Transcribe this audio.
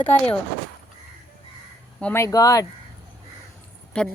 కాయో. Oh my God. పెద్ద.